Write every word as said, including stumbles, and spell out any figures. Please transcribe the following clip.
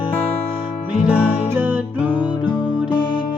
ไม่ได้เลิศรู้ดูดี